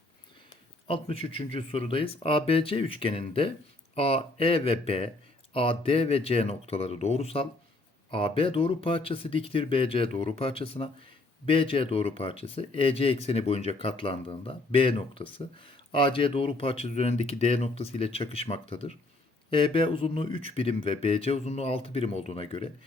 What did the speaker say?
63. Sorudayız. ABC üçgeninde AE ve B, AD ve C noktaları doğrusal. AB doğru parçası diktir BC doğru parçasına. BC doğru parçası EC ekseni boyunca katlandığında B noktası AC doğru parçası üzerindeki D noktası ile çakışmaktadır. EB uzunluğu 3 birim ve BC uzunluğu 6 birim olduğuna göre.